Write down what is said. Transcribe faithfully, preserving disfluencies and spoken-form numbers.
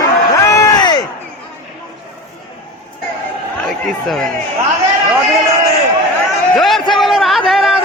জয়। আরে কিচ্ছু হবে না। জোর সে বলো রাধে।